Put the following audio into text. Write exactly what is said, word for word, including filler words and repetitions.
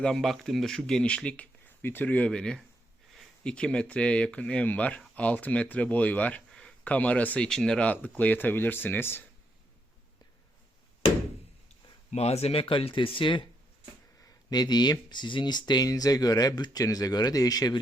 Baktığımda şu genişlik bitiriyor beni. iki metreye yakın en var. altı metre boy var. Kamarası içinde rahatlıkla yatabilirsiniz. Malzeme kalitesi ne diyeyim? Sizin isteğinize göre, bütçenize göre değişebilir.